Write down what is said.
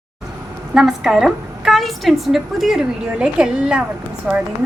നമസ്കാരം, കാളീസ് ട്രെൻഡ്സിന്റെ പുതിയൊരു വീഡിയോയിലേക്ക് എല്ലാവർക്കും സ്വാഗതം. ഇന്ന്